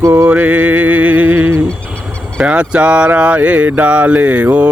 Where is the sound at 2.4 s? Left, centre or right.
Centre.